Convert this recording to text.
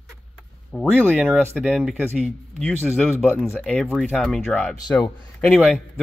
Really interested in because he uses those buttons every time he drives. So anyway,